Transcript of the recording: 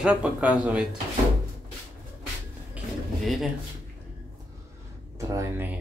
Показывает. Такие двери тройные.